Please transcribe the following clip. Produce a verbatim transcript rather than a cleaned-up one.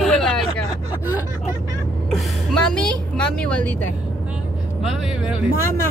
Mami, mami walite. Mami veli. Mama.